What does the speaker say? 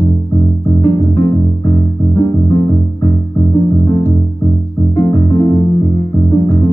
(no speech)